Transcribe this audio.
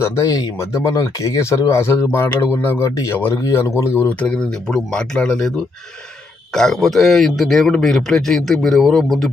అంటే ఈ మధ్య మనం కేకే సర్వే ఆసక్తి మాట్లాడుకున్నాం కాబట్టి ఎవరికి అనుకూలంగా ఎవరు వ్యతిరేకంగా నేను ఎప్పుడు మాట్లాడలేదు. కాకపోతే ఇంత నేను కూడా మీకు రిప్లై చేయితే మీరు ఎవరో ముందు.